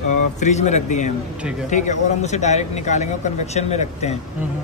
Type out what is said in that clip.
Fridge में रख दिए हम, ठीक है, और हम उसे डायरेक्ट निकालेंगे और कन्वेक्शन में रखते हैं।